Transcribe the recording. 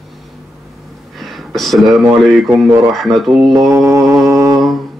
Ассаламу алейкум ва рахматуллах.